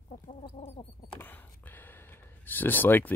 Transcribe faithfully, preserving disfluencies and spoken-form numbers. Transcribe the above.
It's just like the